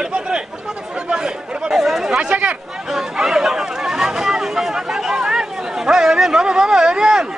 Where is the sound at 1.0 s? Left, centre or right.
Centre.